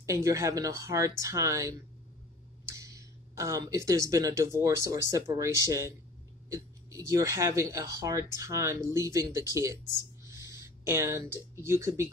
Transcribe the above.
And you're having a hard time, if there's been a divorce or a separation, you're having a hard time leaving the kids. And you could be